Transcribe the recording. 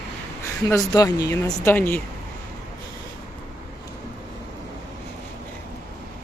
На здании, на здании.